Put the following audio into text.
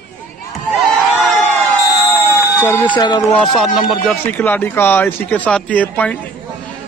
Service error हुआ 7 number Jersey खिलाड़ी का। इसी के साथ ये पॉइंट।